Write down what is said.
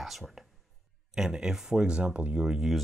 Password. And if, for example, you're using